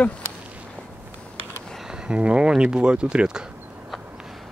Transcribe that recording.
Но они бывают тут редко.